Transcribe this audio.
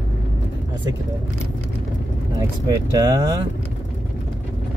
Asik gitu. Naik sepeda.